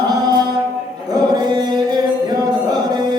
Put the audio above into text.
అఘోరేభ్యో.